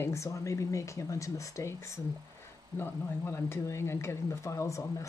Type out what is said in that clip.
So I may be making a bunch of mistakes and not knowing what I'm doing and getting the files all messed.